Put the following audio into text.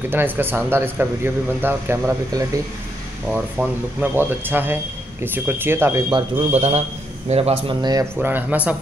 कितना इसका शानदार इसका वीडियो भी बनता है और कैमरा भी क्वालिटी और फ़ोन लुक में बहुत अच्छा है। किसी को चाहिए तो आप एक बार ज़रूर बताना। मेरे पास में नए पुराने हमेशा।